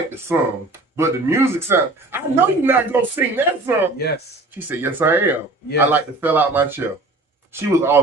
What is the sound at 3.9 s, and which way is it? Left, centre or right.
Speech, left.